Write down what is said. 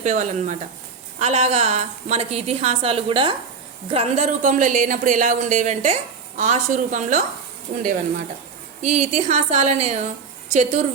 చెప్పేవాళ్ళు అనమాట. అలాగా మనకి ఇతిహాసాలు కూడా గ్రంథ రూపంలో లేనప్పుడు ఎలా ఉండేవంటే ఆశు రూపంలో ఉండేవన్నమాట. ఈ ఇతిహాసాలను.